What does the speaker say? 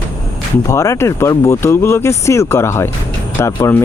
ভরাটের পর বোতলগুলোকে সিল করা হয়। তারপর।